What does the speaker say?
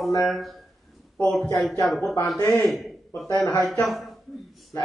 ណាពោលផ្ចាញ់ចោលពុទ្ធបានទេ ប៉ុន្តែនៅហើយចុះ។